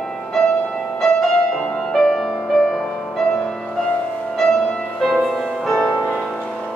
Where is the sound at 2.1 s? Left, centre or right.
Centre.